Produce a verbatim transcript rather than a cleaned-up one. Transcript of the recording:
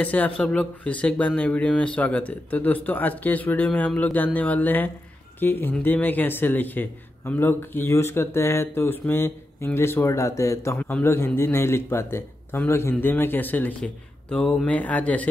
कैसे आप सब लोग, फिर से एक बार नई वीडियो में स्वागत है। तो दोस्तों आज के इस वीडियो में हम लोग जानने वाले हैं कि हिंदी में कैसे लिखे। हम लोग यूज़ करते हैं तो उसमें इंग्लिश वर्ड आते हैं, तो हम लोग हिंदी नहीं लिख पाते, तो हम लोग हिंदी में कैसे लिखे। तो मैं आज ऐसे।